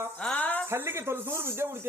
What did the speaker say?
తల్లికి తొలసూరు విద్య ఉడితే.